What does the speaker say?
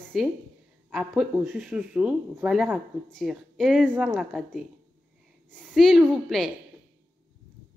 Se après ozwi susu valeur ya couture, ezangaka te, s'il vous plaît.